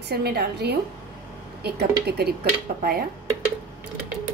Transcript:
Mixer में डाल रही हूँ 1 कप के करीब कप पपाया।